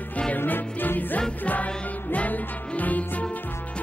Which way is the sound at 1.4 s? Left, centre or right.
Left.